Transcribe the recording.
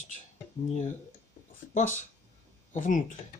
Не в паз, а внутрь.